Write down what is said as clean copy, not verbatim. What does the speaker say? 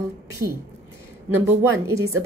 Number one, it is a